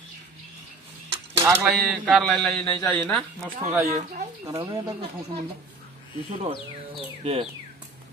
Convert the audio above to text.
आग्लाय गारलायलायनाय जायोना, नस्थ' जायो। गारलाया दा गोथावसो मोनबाय। 210 दे।